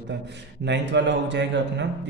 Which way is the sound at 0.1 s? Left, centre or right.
Right.